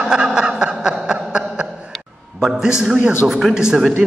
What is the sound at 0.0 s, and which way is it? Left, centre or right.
Snicker, centre.